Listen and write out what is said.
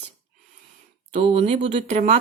То вони будуть тримати.